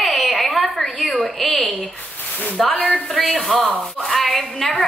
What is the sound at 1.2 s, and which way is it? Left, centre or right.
A woman's voice, centre.